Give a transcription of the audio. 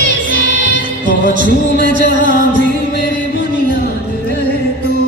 पहुँचूं मैं जहाँ भी मेरी बुनियाद रहे तू।